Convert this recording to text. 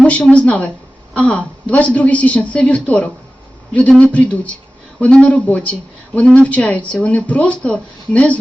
Що ми знали, ага, 22 січня – це вівторок, люди не прийдуть, вони на роботі, вони навчаються, вони просто не